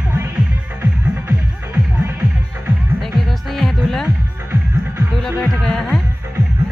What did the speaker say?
देखिए दोस्तों, ये है दूल्हा, दूल्हा बैठ गया है।